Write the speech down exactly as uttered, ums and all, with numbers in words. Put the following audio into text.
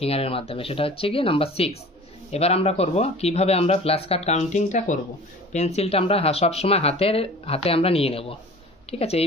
ফিঙ্গারের মাধ্যমে, সেটা হচ্ছে গিয়ে নাম্বার সিক্স। এবার আমরা করব কিভাবে আমরা ফ্ল্যাশ কার্ড কাউন্টিংটা করব। পেন্সিলটা আমরা সবসময় হাতের হাতে আমরা নিয়ে নেব, ঠিক আছে। এই।